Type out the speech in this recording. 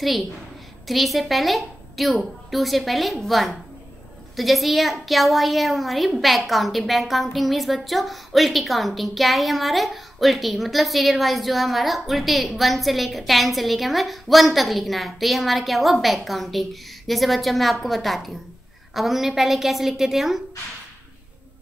3, 3 से पहले 2, 2 से पहले 1। तो जैसे ये क्या हुआ, ये हमारी back counting. Back counting means बच्चों उल्टी काउंटिंग। क्या है हमारे उल्टी, मतलब सीरियल वाइज जो है हमारा उल्टी 1 से लेकर 10 से लेकर हमें 1 तक लिखना है। तो ये हमारा क्या हुआ, बैक काउंटिंग। जैसे बच्चों मैं आपको बताती हूँ, अब हमने पहले कैसे लिखते थे हम,